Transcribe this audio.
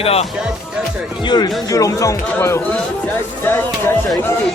비주얼 엄청 좋아요.